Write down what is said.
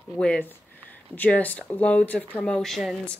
with just loads of promotions.